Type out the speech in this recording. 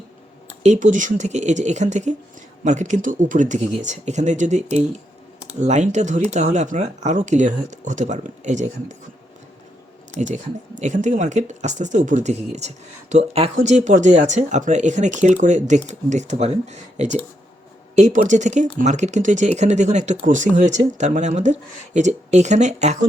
এই পজিশন থেকে, এই যে এখান থেকে মার্কেট কিন্তু উপরের দিকে গিয়েছে। এখানে যদি এই লাইনটা ধরি তাহলে আপনারা আরও ক্লিয়ার হতে পারবেন। এই যে এখানে দেখুন, এই যে এখান থেকে মার্কেট আস্তে আস্তে উপরের দিকে গিয়েছে। তো এখন যে পর্যায়ে আছে আপনারা এখানে খেয়াল করে দেখতে পারেন, এই যে এই পর্যায় থেকে মার্কেট কিন্তু এই যে এখানে দেখুন একটা ক্রসিং হয়েছে, তার মানে আমাদের এই যে এখানে এখন।